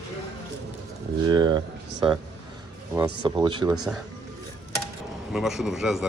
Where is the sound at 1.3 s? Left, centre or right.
Centre.